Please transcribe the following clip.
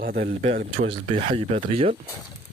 هذا البيع المتواجد بحي بادريان.